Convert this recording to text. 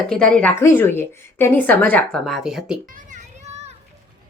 તકેદારી રાખવી જોઈએ તેની સમજ આપવામાં આવી હતી.